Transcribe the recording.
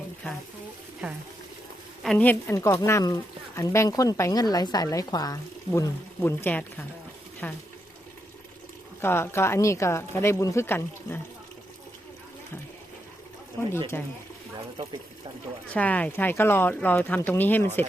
ค่ะ ค่ะ อันเฮ็ดอันกอกน้ำอันแบ่งคนไปเงินไหลสายไหลขวา บุญแจดค่ะ ค่ะ ก็อันนี้ก็ได้บุญคือกันนะ ค่ะ ก็ดีใจ เดี๋ยวเราต้องไปติดตั้งตัว ใช่ใช่ก็รอทำตรงนี้ให้มันเสร็จ